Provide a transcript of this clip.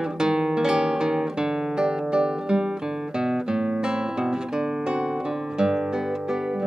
(no speech)